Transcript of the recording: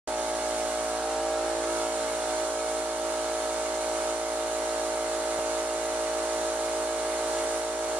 (no speech)